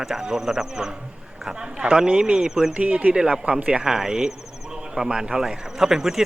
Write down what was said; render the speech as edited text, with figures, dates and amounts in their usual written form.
จะลดระดับลงครับ ตอนนี้มีพื้นที่ที่ได้รับความเสียหาย ประมาณเท่าไหร่ครับ ถ้าเป็นพื้นที่